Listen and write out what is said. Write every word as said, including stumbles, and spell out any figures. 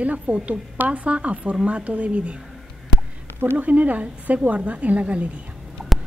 De la foto pasa a formato de video. Por lo general se guarda en la galería.